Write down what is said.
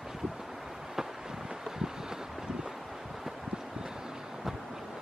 (no speech)